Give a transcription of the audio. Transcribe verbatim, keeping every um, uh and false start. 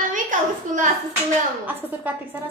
আমি কালকে স্কুলে আজকে স্কুলে আমু। আজকে তোর কার্তিক স্যার।